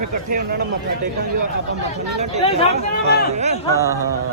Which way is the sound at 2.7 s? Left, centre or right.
Right.